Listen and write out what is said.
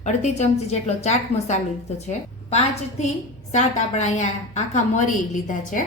અડધી ચમચી જેટલો ચાટ મસાલો લીધો છે. 5થી 7 આપણા અહીંયા આખા મરી લીધા છે.